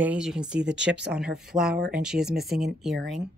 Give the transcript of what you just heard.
You can see the chips on her flower, and she is missing an earring.